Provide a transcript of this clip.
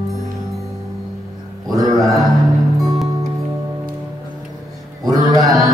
What a ride. What a ride.